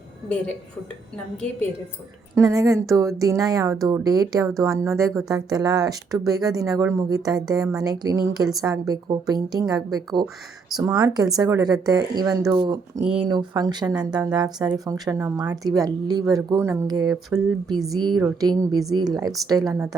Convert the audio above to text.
ಬೇರೆ ಫುಡ್, ನಮಗೆ ಬೇರೆ ಫುಡ್. ನನಗಂತೂ ದಿನ ಯಾವುದು, ಡೇಟ್ ಯಾವುದು ಅನ್ನೋದೇ ಗೊತ್ತಾಗ್ತಾಯಿಲ್ಲ. ಅಷ್ಟು ಬೇಗ ದಿನಗಳು ಮುಗೀತಾ ಇದೆ. ಮನೆ ಕ್ಲೀನಿಂಗ್ ಕೆಲಸ ಆಗಬೇಕು, ಪೇಂಟಿಂಗ್ ಆಗಬೇಕು, ಸುಮಾರು ಕೆಲಸಗಳಿರುತ್ತೆ. ಈ ಒಂದು ಏನು ಫಂಕ್ಷನ್ ಅಂತ ಒಂದು ಹಾಫ್ ಸ್ಯಾರಿ ಫಂಕ್ಷನ್ ನಾವು ಮಾಡ್ತೀವಿ, ಅಲ್ಲಿವರೆಗೂ ನಮಗೆ full busy routine, busy life style ಅನ್ನೋ ಥರ.